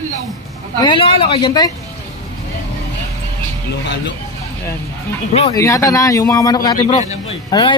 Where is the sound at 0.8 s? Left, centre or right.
Centre.